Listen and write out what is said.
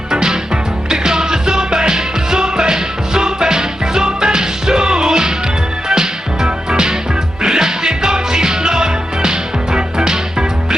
Gdy krąży super, super, super, super szczur. Braknie kocich nor.